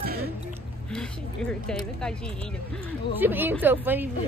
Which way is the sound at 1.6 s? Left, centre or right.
Centre.